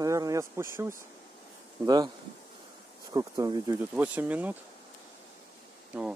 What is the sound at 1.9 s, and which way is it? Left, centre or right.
Speech, centre.